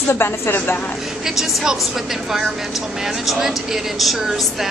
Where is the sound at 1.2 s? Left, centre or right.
Centre.